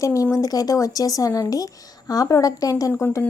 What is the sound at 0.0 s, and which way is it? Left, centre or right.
Speech, left.